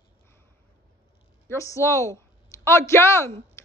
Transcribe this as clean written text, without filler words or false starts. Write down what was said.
You're slow. Again!